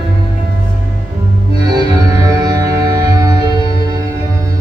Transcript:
(no speech)